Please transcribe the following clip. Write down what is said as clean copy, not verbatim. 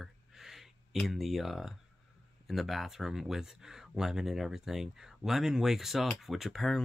In the bathroom with Lemon and everything. Lemon wakes up, which apparently